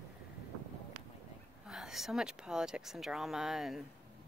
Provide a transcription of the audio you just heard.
Well, there's so much politics and drama and